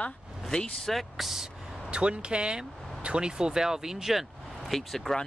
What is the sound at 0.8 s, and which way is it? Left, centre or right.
Speech, centre.